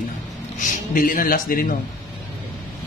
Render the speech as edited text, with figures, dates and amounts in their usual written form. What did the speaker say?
Dili na last dili no.